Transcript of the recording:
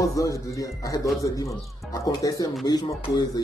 Los Angeles, ali, arredores ali, mano, acontece a mesma coisa.